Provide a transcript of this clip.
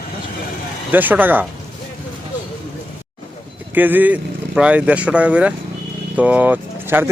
150 টাকা কেজি, প্রায় 150 টাকা করে। তো 3.5।